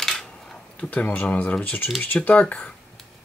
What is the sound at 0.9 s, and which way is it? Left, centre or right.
Speech, left.